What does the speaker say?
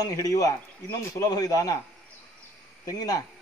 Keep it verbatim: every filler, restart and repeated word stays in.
ಹಿಡಿಯುವ ಇನ್ನೊಂದು ಸುಲಭ ವಿಧಾನ ತೆಂಗಿನ.